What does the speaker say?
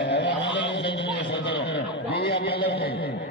جي ملن.